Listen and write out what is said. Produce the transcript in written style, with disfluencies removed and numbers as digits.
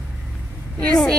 You see?